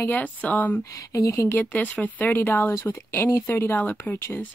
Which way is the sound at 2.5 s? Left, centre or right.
Left.